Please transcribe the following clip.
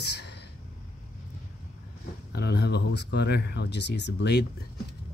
I don't have a hose cutter. I'll just use the blade.